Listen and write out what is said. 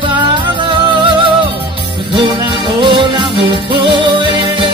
פרעה, וכל העולם הוא.